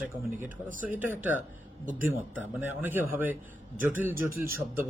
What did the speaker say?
Communicate করা। So এটা একটা বুদ্ধিমত্তা। মানে অনেকে ভাবে জটিল জটিল শব্দ।